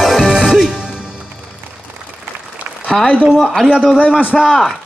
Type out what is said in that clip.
はい、どうもありがとうございました。